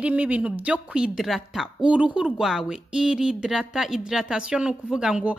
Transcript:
Irimo ibintu byo kwidrata uruhu rwawe, iridrata, hydratation ni ukuvuga ngo.